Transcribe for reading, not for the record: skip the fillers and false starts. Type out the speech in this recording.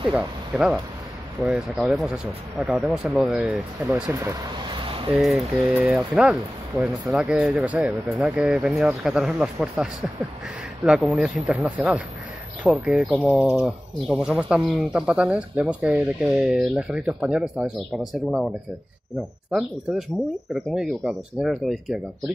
Que nada, pues acabaremos eso, acabaremos en lo de siempre. En que al final, pues nos tendrá que, yo qué sé, tendrá que venir a rescatarnos las fuerzas, la comunidad internacional, porque como somos tan patanes, creemos que el ejército español está eso, para ser una ONG. Y no, están ustedes muy, pero que muy equivocados, señores de la izquierda.